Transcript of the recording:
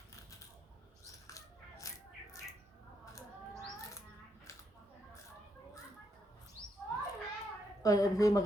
เอิ้น FC มา